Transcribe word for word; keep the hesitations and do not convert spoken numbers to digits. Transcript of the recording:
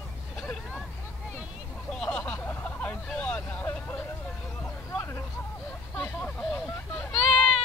很多啊。